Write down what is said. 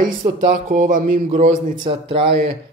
Isto tako ova meme groznica traje.